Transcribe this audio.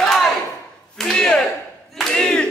5, 4, 3.